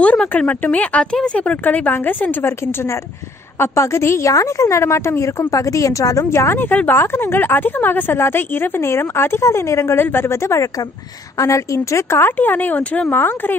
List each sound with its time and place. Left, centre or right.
0.0 s speech: left
2.4 s a woman's voice: left